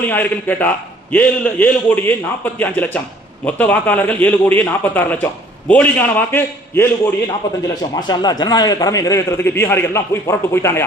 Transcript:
ஆயிருக்குன்னு கேட்டா 7 கோடியே 45 லட்சம். மொத்த வாக்காளர்கள் 7 கோடியே 46 லட்சம். போலிங்கான வாக்கு 7 கோடியே 45 லட்சம். மாஷா அல்லாஹ், ஜனநாயக கடமையை நிறைவேற்றுறதுக்கு பீகாரிகள் எல்லாம் போய் புறப்பட்டு போயிட்டாங்க.